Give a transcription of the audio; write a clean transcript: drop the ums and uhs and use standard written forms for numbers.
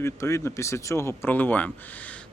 Відповідно, після цього проливаємо.